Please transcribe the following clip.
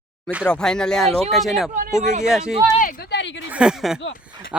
મિત્રો, ફાઇનલી આ લોકેશન પૂગી ગયા છીએ. ગદારી કરી.